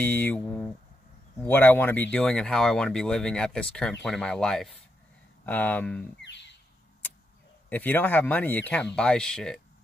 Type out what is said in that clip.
What I want to be doing and how I want to be living at this current point in my life. If you don't have money, you can't buy shit.